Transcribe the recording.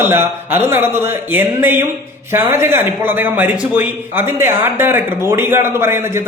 അല്ല, അത് നടന്നത് എന്നെയും ഷാജഹാൻ, ഇപ്പോൾ അദ്ദേഹം മരിച്ചുപോയി, അതിന്റെ art director, body guard എന്ന് പറയുന്ന ചിത്രം.